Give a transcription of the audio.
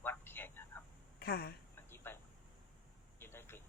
วัดแขกนะครับ ค่ะ มันที่ไป ที่ได้เคย